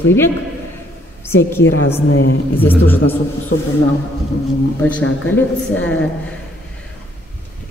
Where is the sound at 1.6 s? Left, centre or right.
Left.